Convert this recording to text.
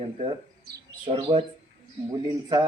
सर्वच मुलींचा.